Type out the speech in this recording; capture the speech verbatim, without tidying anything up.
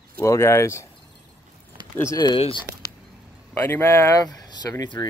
Well, guys, this is Mighty Mav seventy-three.